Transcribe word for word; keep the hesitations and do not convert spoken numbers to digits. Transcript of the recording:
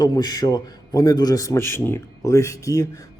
Тому що вони дуже смачні, легкі.